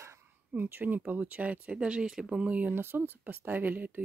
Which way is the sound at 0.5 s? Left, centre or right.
Right.